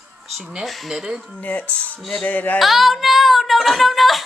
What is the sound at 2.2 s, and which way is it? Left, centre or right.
Speech, left.